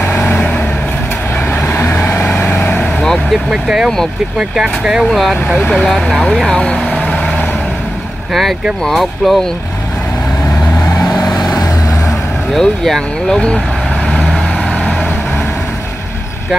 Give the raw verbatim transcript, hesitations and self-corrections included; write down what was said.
Một chiếc máy kéo, một chiếc máy cắt kéo lên thử coi lên nổi không. Hai cái một luôn. Dữ dằn lúng.